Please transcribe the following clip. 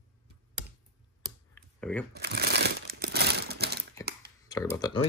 There we go. Okay. Sorry about that noise.